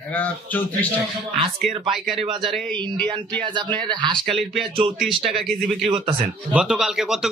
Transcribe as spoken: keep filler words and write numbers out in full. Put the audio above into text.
চৌত্রিশ টাকা। আজকের পাইকারি বাজারে ইন্ডিয়ান পেঁয়াজ আপনার হাঁসখালির পেঁয়াজ চৌত্রিশ টাকা কেজি বিক্রি করতেছেন। গতকালকে কত?